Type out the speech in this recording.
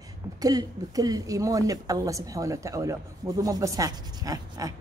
بكل ايماننا بالله سبحانه وتعالى، مو بس ها ها ها.